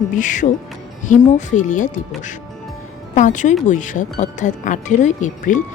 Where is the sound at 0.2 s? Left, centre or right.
Left.